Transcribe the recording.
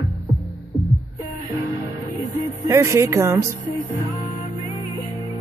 Here she comes.